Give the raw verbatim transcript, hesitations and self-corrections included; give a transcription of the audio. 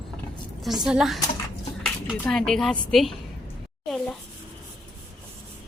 तर चला, मी भांडे घासते. केलं.